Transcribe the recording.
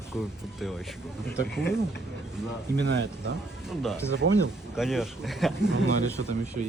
Такую бутылочку. Такую? Да. Именно эту, да? Ну да. Ты запомнил? Конечно. Ну, или что там еще?